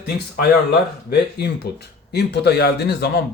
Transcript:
Settings, ayarlar ve input. Input'a geldiğiniz zaman.